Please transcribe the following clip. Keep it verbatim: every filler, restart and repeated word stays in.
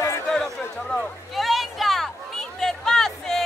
La mitad de la fecha, bravo. ¡Que venga, míster Pase!